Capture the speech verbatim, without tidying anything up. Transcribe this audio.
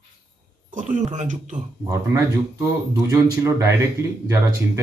কতজন ঘটনায় যুক্ত? ঘটনায় যুক্ত দুজন ছিল ডাইরেক্টলি, যারা ছিনতাই।